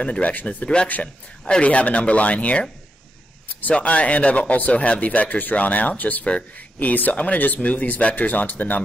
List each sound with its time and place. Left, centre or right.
0.2 s speech: left
1.0 s speech: centre
1.6 s speech: left
3.7 s speech: left
6.2 s speech: left